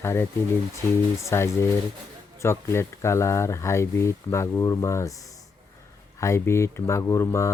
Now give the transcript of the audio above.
3.5 ইঞ্চি সাইজের chocolate colour hybrid মাগুর মাছ, hybrid মাগুর মাছ।